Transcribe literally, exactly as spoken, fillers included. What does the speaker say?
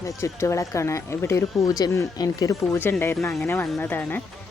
ചുറ്റുവിളക്കാണ്. ഇവിടെ ഒരു പൂജ, എനിക്കൊരു പൂജ ഉണ്ടായിരുന്നു, അങ്ങനെ വന്നതാണ്.